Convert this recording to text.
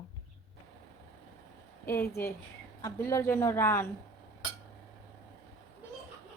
এই যে আব্দুল্লাহর জন্য রান।